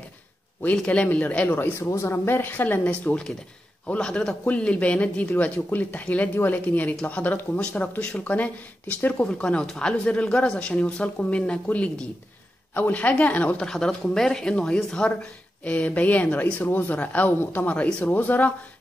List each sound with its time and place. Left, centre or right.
0.8 s speech: centre
1.9 s speech: left
9.2 s speech: centre
13.7 s speech: centre; by 18.5 s left